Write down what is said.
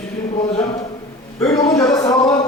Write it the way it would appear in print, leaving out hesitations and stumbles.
Film kullanacağım. Böyle olunca da sağlanan